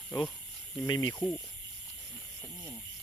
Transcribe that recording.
โอ้ไม่มีคู่ មាន។